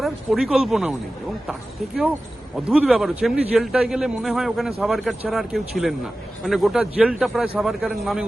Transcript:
পরিকল্পনাও নেই। এবং তার থেকেও অদ্ভুত ব্যাপার হচ্ছে, এমনি জেলটায় গেলে মনে হয় ওখানে সাভারকার ছাড়া আর কেউ ছিলেন না, মানে গোটা জেলটা প্রায় সাভারকারের নামে।